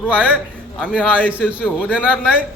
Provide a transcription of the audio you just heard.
आहे. आम्ही हा यशस्वी होऊ देणार नाही.